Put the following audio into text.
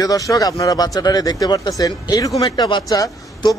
প্রিয় দর্শক, আপনারা বাচ্চাটারে দেখতে পারতেছেন, এইরকম একটা বাচ্চা। তো।